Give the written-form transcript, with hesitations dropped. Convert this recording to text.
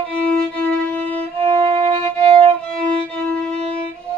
(no speech)